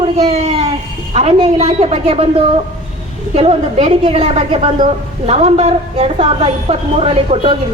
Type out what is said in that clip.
ಅವರಿಗೆ ಅರಣ್ಯ ಇಲಾಖೆ ಬಗ್ಗೆ ಬಂದು ಕೆಲವೊಂದು ಬೇಡಿಕೆಗಳ ಬಗ್ಗೆ ಬಂದು ನವೆಂಬರ್ 2023ರಲ್ಲಿ ಕೊಟ್ಟೋಗಿದ್ವಿ.